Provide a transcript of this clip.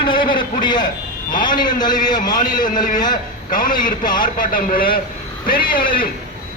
நடைபெறக்கூடிய மாநிலம் தழுவிய கவன ஈர்ப்பு ஆர்ப்பாட்டம் போல பெரிய அளவில்.